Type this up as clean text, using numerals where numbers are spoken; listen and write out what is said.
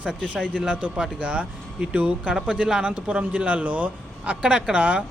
సత్యసాయి జిల్లాతో పాటుగా ఇటు కడప జిల్లా, అనంతపురం జిల్లాల్లో అక్కడక్కడ.